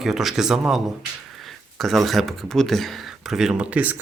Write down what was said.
Його трошки замало. Казали, хай поки буде. Провіримо тиск.